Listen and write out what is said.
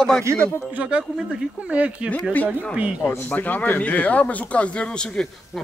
Aqui dá pra jogar comida aqui e comer aqui, porque tá limpinho. Ó, vocês têm que entender. Ah, mas o caseiro não sei o quê.